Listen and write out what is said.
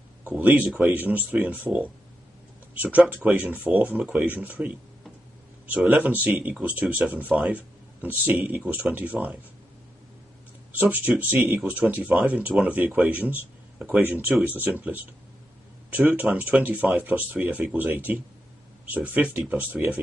Call these equations 3 and 4. Subtract equation 4 from equation 3. So 11c equals 275 and c equals 25. Substitute c equals 25 into one of the equations. Equation 2 is the simplest. 2 times 25 plus 3f equals 80, so 50 plus 3f